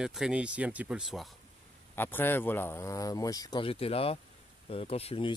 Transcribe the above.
Traîner ici un petit peu le soir. Après, voilà, hein, moi quand j'étais là, quand je suis venu.